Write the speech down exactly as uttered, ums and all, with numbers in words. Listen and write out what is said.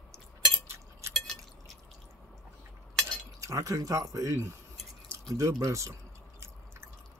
I can't talk for eating. Good blessing.